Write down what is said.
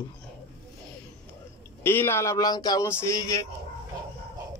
Y la ala blanca aún sigue.